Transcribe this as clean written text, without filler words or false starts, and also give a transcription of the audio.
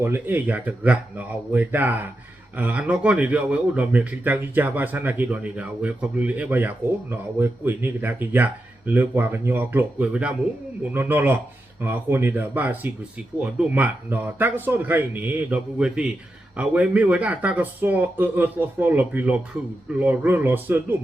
လၢအဲၣ်ယၤတဂၤနီၤ အဝဲဒၣ် အနီၢ်ကီၢ်န့ၣ်ဒီး အဝဲအိၣ်ဒီးမဲာ်ချံတၢ်ဂံၢ်စၢ်ဘၣ်ဆၣ်နာ်က့ဒီးန့ၣ်ဒီး အဝဲခီဖျိလၢအဲၣ်ဘၣ်ယၤအဃိနီၤ အဝဲကွဲးန့ၢ်ကဒါက့ၤယၤ လၢပှၤကညီအကျိာ်ကွဲးဝဲဒၣ်မူးမူးနီၢ်နီၢ်လီၤ. အဃိန့ၣ်ဒီး ဘၣ်စံးဘျုးစံးဖှိၣ်အီၤဒိၣ်မးနီၤ. တၢ်ကစီၣ်တခါအံၤန့ၣ် ဒီပုၢ်ဝဲၢ်သ့ၣ် အဝဲမ့ၢ်ဝဲဒၣ်တၢ်ကစီၣ်အၢအၢသီသီလီၤပျံၤလီၤဖုး လီၤရၢၢ်လီၤစၢၢ်ဒိၣ်